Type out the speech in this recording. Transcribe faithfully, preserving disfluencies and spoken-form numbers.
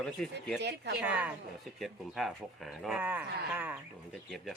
วันที่สิบเจ็ด เจ็ดค่ะ ค่ะ สิบเจ็ดกุมภาพันธ์หกหาเนาะ ค่ะค่ะ อืมจะเจ็บจะ